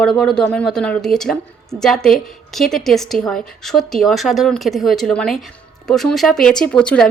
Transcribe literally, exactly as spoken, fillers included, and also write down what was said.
বড় বড় দমের মতন আলু দিয়েছিলাম যাতে খেতে টেস্টি হয়। সত্যি অসাধারণ খেতে হয়েছিল, মানে প্রশংসা পেয়েছি প্রচুর। আমি।